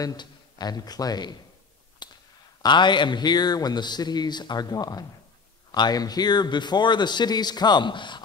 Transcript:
Flint and clay. I am here when the cities are gone. I am here before the cities come.